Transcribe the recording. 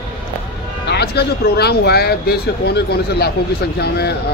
आज का जो प्रोग्राम हुआ है, देश के कोने कोने से लाखों की संख्या में।